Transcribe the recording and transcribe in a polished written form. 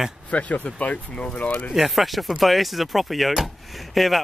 Fresh off the boat from Northern Ireland. Yeah, fresh off the boat. This is a proper yoke. Hear that?